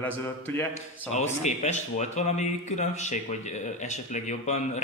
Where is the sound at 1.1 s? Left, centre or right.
Centre.